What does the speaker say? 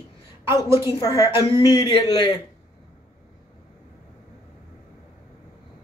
Out looking for her immediately.